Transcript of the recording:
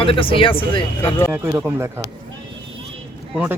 আমাদের কাছে ইয়ে আছে যে একই রকম লেখা, কোনোটা।